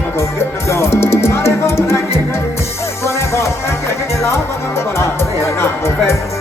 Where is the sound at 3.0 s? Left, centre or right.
Left.